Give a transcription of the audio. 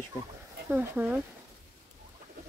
Ага.